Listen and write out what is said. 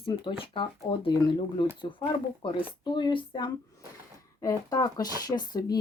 8.1. Люблю цю фарбу, користуюся. Також ще собі.